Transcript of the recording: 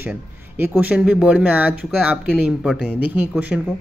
ये क्वेश्चन भी बोर्ड में आ चुका है, आपके लिए इंपॉर्टेंट है। देखिए क्वेश्चन को।